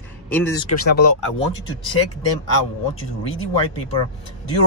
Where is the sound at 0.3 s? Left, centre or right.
Centre.